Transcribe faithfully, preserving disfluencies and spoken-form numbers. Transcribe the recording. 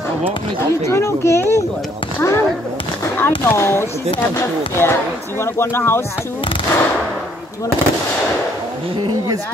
Are you doing okay? Huh? I know, she's having a fit. You wanna go in the house too? You wanna go?